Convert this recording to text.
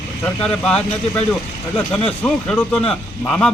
સરકારે બહાર નથી પાડ્યું. એટલે તમે શું ખેડૂતોને મામા?